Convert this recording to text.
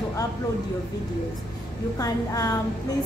To upload your videos. You can please.